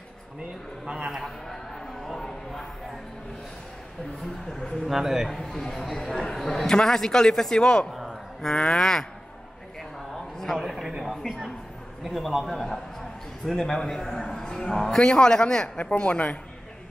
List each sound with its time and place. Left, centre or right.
0.8 s a man's voice: centre
1.1 s a sound: centre
4.6 s speech: centre
4.8 s a man's voice: centre
5.3 s speech: centre
7.9 s a sound: centre
8.4 s speech: centre
10.1 s a sound: centre
10.6 s a man's voice: centre
16.0 s a man's voice: left